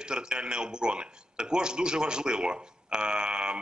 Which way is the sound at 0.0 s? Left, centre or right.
Right.